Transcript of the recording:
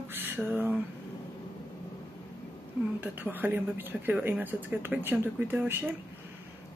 და თუ ახალი ამბებიც მექნება, იმასაც გეტყვით შემდეგ ვიდეოში.